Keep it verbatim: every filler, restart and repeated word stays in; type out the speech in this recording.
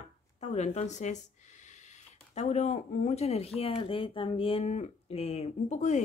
Tauro, entonces, Tauro, mucha energía de también eh, un poco de